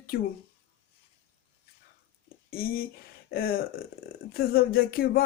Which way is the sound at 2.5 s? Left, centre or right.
Left.